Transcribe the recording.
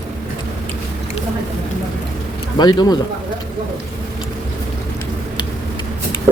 বাজি তো মজা।